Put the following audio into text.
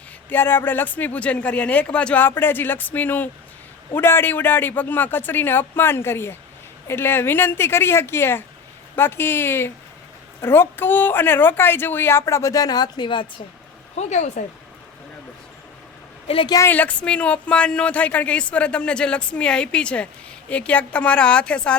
ત્યારે આપણે લક્ષ્મી પૂજન કરીએ અને એક બાજુ આપણે જ લક્ષ્મીનું ઉડાડી ઉડાડી પગમાં કચરીને અપમાન કરીએ. એટલે વિનંતી કરી શકીએ, બાકી રોકવું અને રોકાઈ જવું એ આપણા બધાના હાથની વાત છે. શું કેવું સાહેબ? એટલે ક્યાંય લક્ષ્મીનું અપમાન ન થાય, કારણ કે ઈશ્વરે તમને જે લક્ષ્મી આપી છે એ ક્યાંક તમારા હાથે સારા.